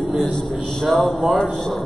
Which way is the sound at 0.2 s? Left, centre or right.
Left.